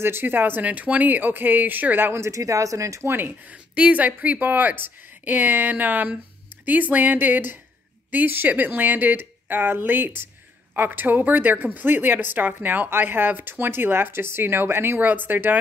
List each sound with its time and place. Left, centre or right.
0.0 s speech: right
3.1 s speech: right